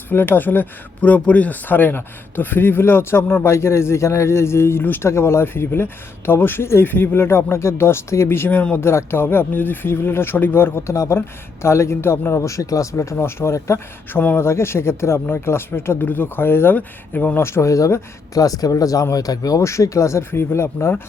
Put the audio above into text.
Plate আসলে পুরোপুরি ছাড়ে না। তো ফ্রি প্লে হচ্ছে আপনার বাইকের এই যে এখানে এই যে লুজটাকে বলা হয় ফ্রি প্লে। তো অবশ্যই এই ফ্রি প্লেটা আপনাকে 10 থেকে 20 এর মধ্যে রাখতে হবে। আপনি যদি ফ্রি প্লেটা সঠিক ব্যবহার করতে না পারেন, তাহলে কিন্তু আপনার অবশ্যই ক্লাচ প্লেটটা নষ্ট হওয়ার একটা সম্ভাবনা থাকে। সেক্ষেত্রে আপনার ক্লাচ প্লেটটা দ্রুত ক্ষয় হয়ে যাবে এবং নষ্ট হয়ে যাবে, ক্লাচ কেবলটা জাম হয়ে থাকবে। অবশ্যই ক্লাচের ফ্রি প্লে আপনার।